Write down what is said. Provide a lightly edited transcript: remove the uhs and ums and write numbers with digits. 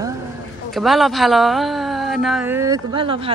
ကဘၣ်လီၤဖးလီၤ, နီၢ်ဧၢ, ကဘၣ်လီၤဖး.